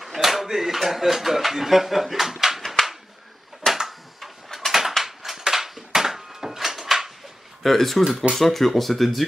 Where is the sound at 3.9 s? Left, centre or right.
Centre.